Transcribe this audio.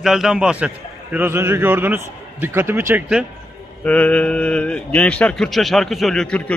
İstiklal'den bahset. Biraz önce gördünüz, dikkatimi çekti. Gençler Kürtçe şarkı söylüyor, Kürt.